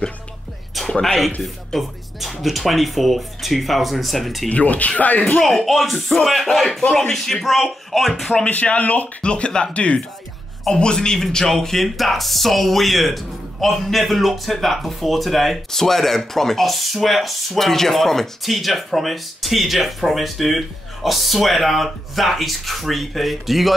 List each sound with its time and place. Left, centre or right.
0.8 s music: centre
1.8 s speech: centre
4.5 s speech: left
5.4 s speech: centre
8.5 s speech: left
9.2 s speech: left
11.3 s speech: centre